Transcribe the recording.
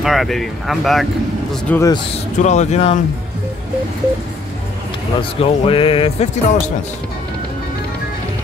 All right, baby, I'm back. Let's do this. $2 denom. Let's go with $50 spins.